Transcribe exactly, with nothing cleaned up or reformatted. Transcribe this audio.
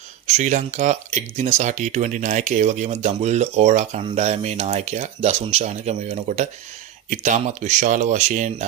ශ්‍රී ලංකා එක්දින සහ T twenty නායකයා, ඒ වගේම දඹුල්ල ඕරා කණ්ඩායමේ නායකයා දසුන් ශානක මේ වෙනකොට ඉතාමත් විශාල වශයෙන්.